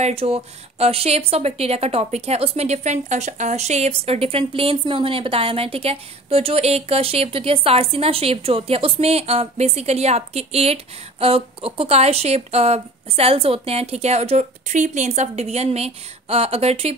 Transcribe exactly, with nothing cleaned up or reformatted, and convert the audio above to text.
जो shapes of bacteria का topic है उसमें डिफरेंट शेप्स और डिफरेंट प्लेन्स में उन्होंने बताया मैं, ठीक है। तो जो एक शेप जो होती है सार्सिना शेप जो होती है उसमें बेसिकली आपके एट कोकाई shaped sales होते हैं, ठीक है। और जो three planes of division में अगर थ्री।